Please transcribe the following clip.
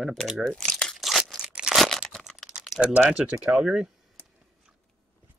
Winnipeg, right? Atlanta to Calgary.